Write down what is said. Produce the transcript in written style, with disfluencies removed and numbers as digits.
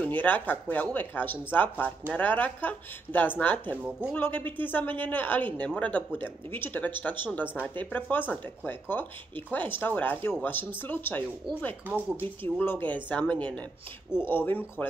Ni raka, koja uvek kažem za partnera raka, da znate, mogu uloge biti zamenjene, ali ne mora da bude. Vi ćete već tačno da znate i prepoznate ko je ko i ko je šta uradio u vašem slučaju. Uvek mogu biti uloge zamenjene u ovim.